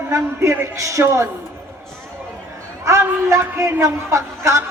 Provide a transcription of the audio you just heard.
Ng direksyon. Ang laki ng pagkaka